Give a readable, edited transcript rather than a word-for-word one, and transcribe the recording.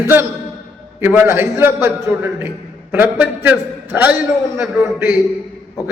ఇవాళ హైదరాబాద్ చూడండి, ప్రపంచ స్థాయిలో ఉన్నటువంటి ఒక